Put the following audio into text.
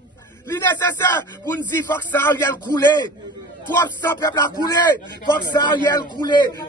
Li nesesè pou n di fòk san Ariel koule. Twòp san pèp la koule, fòk san Ariel koule.